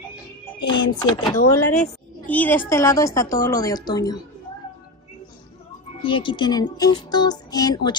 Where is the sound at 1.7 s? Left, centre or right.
Centre.